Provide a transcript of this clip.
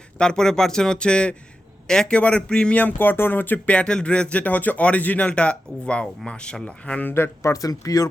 তারপরে পাচ্ছেন হচ্ছে একেবারে প্রিমিয়াম কটন হচ্ছে প্যাটেল ড্রেস, যেটা হচ্ছে অরিজিনালটা। ওয়াও, মাশাআল্লাহ, 100% পিওর।